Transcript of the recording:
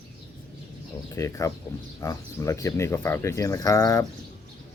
โอเคครับผมเอาสำหรับคลิปนี้ก็ฝากเพียงแค่นี้นะครับ